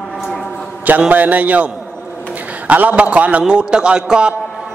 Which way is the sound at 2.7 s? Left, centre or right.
Right.